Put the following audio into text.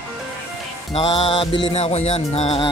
Nakabili na ako yan.